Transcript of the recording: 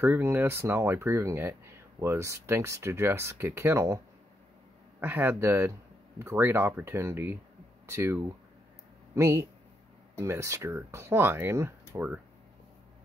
Proving this, not only proving it, was thanks to Jessica Kinnel, I had the great opportunity to meet Mr. Klein, or